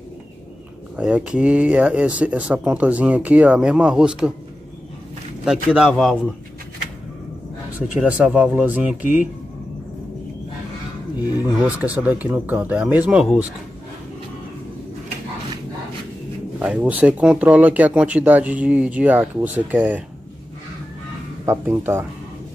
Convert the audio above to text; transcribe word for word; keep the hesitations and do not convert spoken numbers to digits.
Aí aqui, é esse, essa pontazinha aqui é a mesma rosca daqui da válvula. Você tira essa válvulazinha aqui e enrosca essa daqui no canto. É a mesma rosca. Aí você controla aqui a quantidade de, de ar que você quer para pintar.